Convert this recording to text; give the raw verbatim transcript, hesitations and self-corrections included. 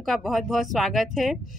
का बहुत बहुत स्वागत है।